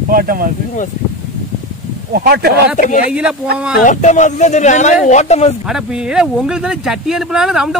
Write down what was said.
ஓட்ட மாஸ்க். ஓட்ட மாஸ்க் பேயில போவான். ஓட்ட மாஸ்க் தான் சொல்றேன். ஆனா ஓட்ட மாஸ்க். அட உங்களுக்கு தானே சட்டி அனுப்புனாலும் ரவுண்ட.